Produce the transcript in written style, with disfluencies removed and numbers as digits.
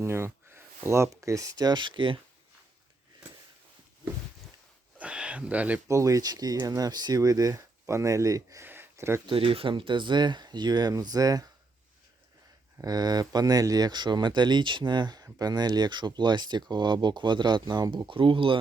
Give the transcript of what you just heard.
Лапки, стяжки. Далі полички є на всі види панелей тракторів МТЗ, ЮМЗ. Панель, якщо металічна, панель, якщо пластикова, або квадратна, або кругла.